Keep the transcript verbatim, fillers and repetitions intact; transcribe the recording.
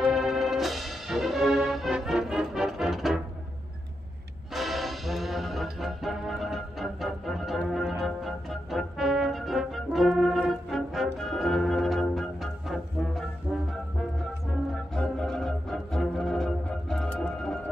(no speech)